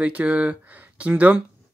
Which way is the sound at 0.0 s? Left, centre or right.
Right.